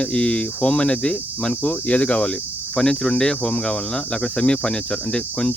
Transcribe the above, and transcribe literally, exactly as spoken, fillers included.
ఈ హోమ్ అనేది మనకు ఏది కావాలి? ఫర్నిచర్ ఉండే హోమ్ కావాలన్నా, లేకపోతే సెమీ ఫర్నిచర్ అంటే కొంచెం.